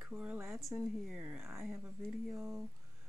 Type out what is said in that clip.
Cora Latson here. I have a video.